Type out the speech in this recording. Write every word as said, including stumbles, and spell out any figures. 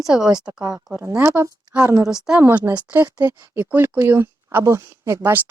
Це ось така коренева, гарно росте, можна і стригти і кулькою, або, як бачите,